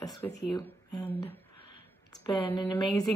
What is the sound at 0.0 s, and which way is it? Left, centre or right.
Speech, centre.